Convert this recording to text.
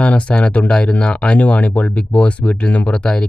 സ്ഥാനത്തുണ്ടായിരുന്ന അനുവാണിപ്പോൾ big boss വീട്ടിൽ നിന്നും പുറത്തായിരിക്കുന്നത്.